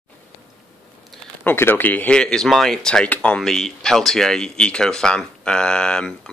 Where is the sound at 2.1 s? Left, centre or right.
Centre.